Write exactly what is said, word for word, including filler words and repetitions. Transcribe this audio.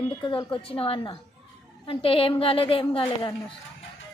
ఎందుకు తోలుకొచ్చినావు అన్న అంటే ఏం కాలేదు ఏం కాలేదు అన్నారు.